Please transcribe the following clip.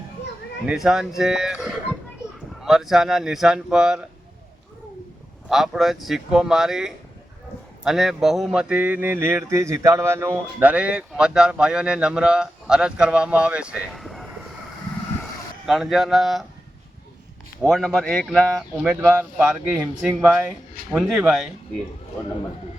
નિશાન છે મરચાના નિશાન પર આપણો સિક્કો મારી અને બહુમતીની લીડથી જીતાડવાનું દરેક મતદાર ભાઈઓને નમ્ર અરજ કરવામાં આવે છે. કણજરના વોર્ડ નંબર 1ના ઉમેદવાર પારગી હિમસિંહભાઈ પુંજીભાઈ.